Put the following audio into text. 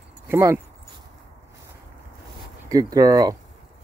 Come on. Good girl.